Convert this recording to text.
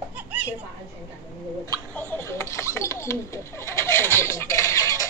缺乏安全感的那个问题，我觉得他是另一个做这个动作。